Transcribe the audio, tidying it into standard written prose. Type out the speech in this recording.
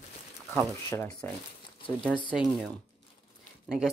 Color, should I say. So it does say new. And I guess